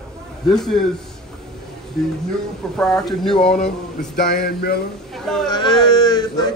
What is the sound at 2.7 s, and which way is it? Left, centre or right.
Speech, centre.